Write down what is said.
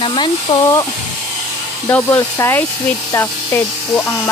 Naman po, double size with tufted po ang.